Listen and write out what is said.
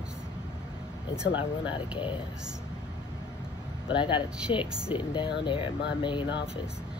Until I run out of gas. But I got a check sitting down there at my main office.